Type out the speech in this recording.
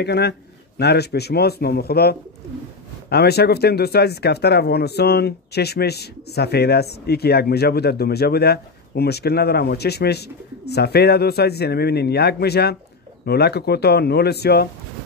می‌کنه. نرش به شماست، نام خدا. همیشه گفتیم دوستان عزیز، کفتر افغانستان چشمش سفید است. ای که یک مژه بوده، دو مژه بوده، اون مشکل نداره، اما چشمش سفید دوستان عزیز. یعنی می‌بینین یک مژه، نولک کوتاه، نول سیاه.